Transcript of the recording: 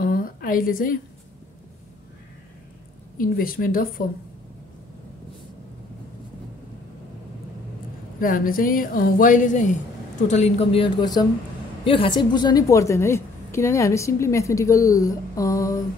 आईले चाहिँ investment of form र हामीले चाहिँ वाइले चाहिँ total income denote गर्छौँ। यो खासै बुझ्न नै पर्दैन है, किनभने हामीले सिम्पली म्याथमेटिकल।